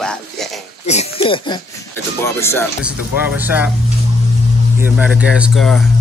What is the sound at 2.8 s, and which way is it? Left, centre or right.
Speech, centre.